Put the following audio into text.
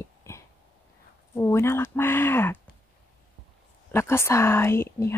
โอ้ยน่ารักมาก แล้วก็ซ้ายนี่ค่ะ